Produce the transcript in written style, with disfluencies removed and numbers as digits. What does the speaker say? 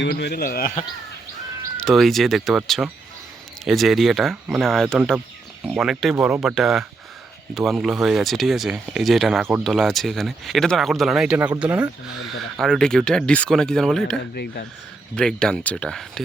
তো এই যে দেখতে পাচ্ছ, এই যে এরিয়াটা, মানে আয়তনটা অনেকটাই বড়, বাট দোকানগুলো হয়ে গেছে, ঠিক আছে। এই যে এটা নাকরদোলা আছে এখানে, এটা তো নাকরদোলা না, এটা নাকরদোলা না, আর ওইটা কি, ওটা ডিস্কো না কি যেন বলে, এটা ব্রেক ডান্স এটা, ঠিক।